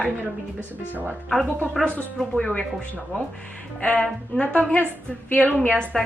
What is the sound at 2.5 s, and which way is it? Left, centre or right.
Speech, left.